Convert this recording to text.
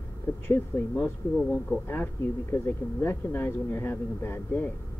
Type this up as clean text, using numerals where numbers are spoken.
But truthfully, most people won't go after you because they can recognize when you're having a bad day.